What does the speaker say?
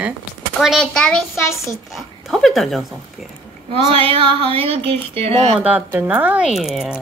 これ食べさせて。食べたじゃん、さっき。もう今歯磨きしてる。もうだってない。